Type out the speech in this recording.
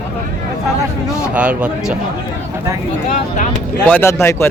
ষাঁড় বাচ্চা। কয় দাঁত ভাই, কয়?